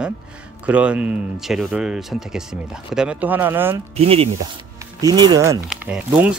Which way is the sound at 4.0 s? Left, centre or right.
Right.